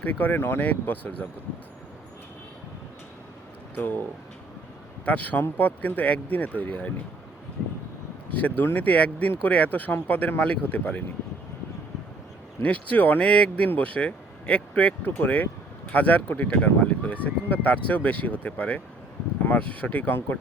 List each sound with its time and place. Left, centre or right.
0.0 s speech: left
3.8 s speech: left
5.0 s speech: left
8.3 s speech: left
12.6 s speech: left